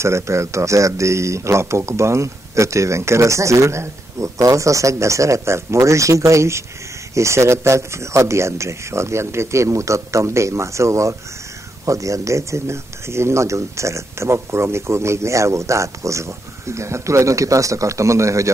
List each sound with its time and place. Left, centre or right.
0.0 s speech: right